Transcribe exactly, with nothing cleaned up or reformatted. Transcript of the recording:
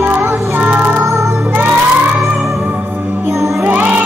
Your shoulders. Your